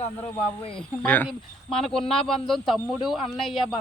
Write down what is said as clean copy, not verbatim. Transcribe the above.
అందరూ బాబోయ్. మనకున్న బంధం తమ్ముడు అన్నయ్య.